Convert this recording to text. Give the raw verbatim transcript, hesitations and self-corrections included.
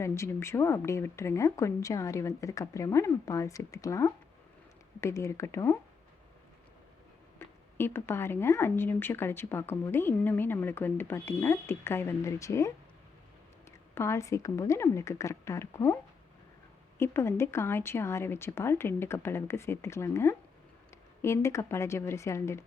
அஞ்சு நிமிஷம் அப்படியே விட்டுருங்க. கொஞ்சம் ஆறி வந்ததுக்கப்புறமா நம்ம பால் சேர்த்துக்கலாம். இப்போ இது இருக்கட்டும். இப்போ பாருங்கள், அஞ்சு நிமிஷம் கழித்து பார்க்கும்போது இன்னுமே நம்மளுக்கு வந்து பார்த்திங்கன்னா திக்காய் வந்துருச்சு. பால் சேர்க்கும்போது நம்மளுக்கு கரெக்டாக இருக்கும். இப்போ வந்து காய்ச்சி ஆற வச்ச பால் ரெண்டு கப் அளவுக்கு சேர்த்துக்கலாங்க. எந்த கப்பால் ஜவ்வரிசி அளந்து